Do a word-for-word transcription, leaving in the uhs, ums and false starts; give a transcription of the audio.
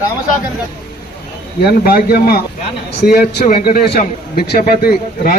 N Bhagyamma, C H Venkatesham, Bhikshapathi.